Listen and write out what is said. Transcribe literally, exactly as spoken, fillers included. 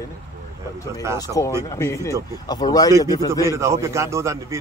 But tomatoes, corn, I mean, a variety of different tomatoes. things. I hope you got those on the video.